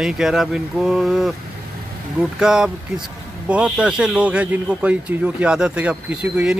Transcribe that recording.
नहीं कह रहा। अब इनको गुटखा, अब किस बहुत ऐसे लोग हैं जिनको कई चीज़ों की आदत है कि अब किसी को ये।